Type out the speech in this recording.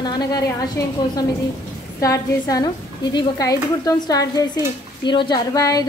నాన్నగారి ఆశయం కోసం ఇది స్టార్ట్ చేశాను. ఇది ఒక ఐదుగురితో స్టార్ట్ చేసి ఈరోజు 65.